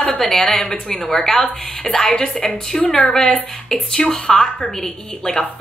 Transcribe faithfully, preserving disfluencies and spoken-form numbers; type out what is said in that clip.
A banana in between the workouts is I just am too nervous. It's too hot for me to eat like a